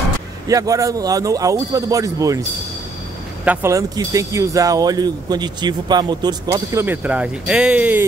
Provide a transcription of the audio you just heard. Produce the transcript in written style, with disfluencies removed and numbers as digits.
E agora a última do Boris Burns. Tá falando que tem que usar óleo com aditivo para motores com alta quilometragem. Ei!